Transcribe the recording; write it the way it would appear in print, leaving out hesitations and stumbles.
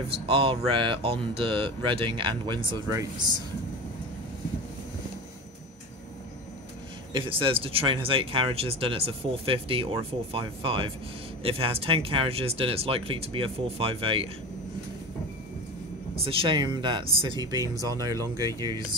Are rare on the Reading and Windsor routes. If it says the train has 8 carriages, then it's a 450 or a 455. If it has 10 carriages, then it's likely to be a 458. It's a shame that Citibeams are no longer used.